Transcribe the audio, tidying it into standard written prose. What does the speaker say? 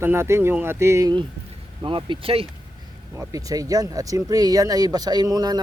Natin yung ating mga pichay. Mga pichay dyan. At siyempre yan ay basahin muna.